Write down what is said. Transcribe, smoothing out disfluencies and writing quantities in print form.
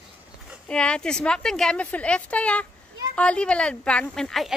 Ja, det er som om den gerne vil følge efter jer. Og alligevel er den bange. Men ej,